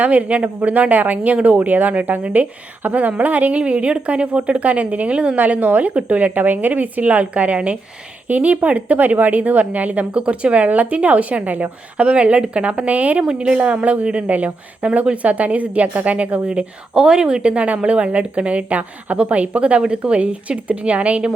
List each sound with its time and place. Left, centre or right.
0.0 s speech: right
5.4 s a woman's voice: right